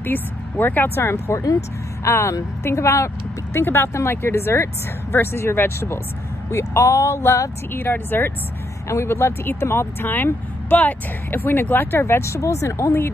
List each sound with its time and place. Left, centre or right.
0.0 s speech: left
0.9 s speech: left
3.5 s speech: left
6.5 s speech: left
7.7 s speech: left
8.8 s speech: left
12.0 s speech: left